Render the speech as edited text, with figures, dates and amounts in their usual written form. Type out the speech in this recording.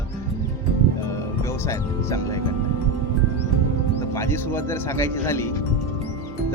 व्यवसायात चांगलं हे करतात. तर माझी सुरुवात जर सांगायची झाली.